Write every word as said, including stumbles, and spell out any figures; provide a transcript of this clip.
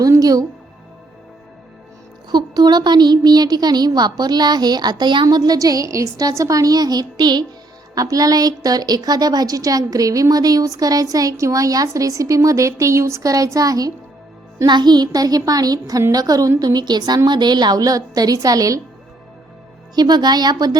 घेऊ. खूप थोडं पाणी मी या ठिकाणी वापरलं आहे. आता यामधलं जे एक्स्ट्राचं पाणी आहे ते आपल्याला एकतर एखाद्या भाजीच्या ग्रेव्हीमध्ये यूज करायचं आहे किंवा याच रेसिपीमध्ये ते यूज करायचं आहे, नाही तर हे पाणी थंड करून तुम्ही केसांमध्ये लावलं तरी चालेल. हे बघा, या पद्धतीने.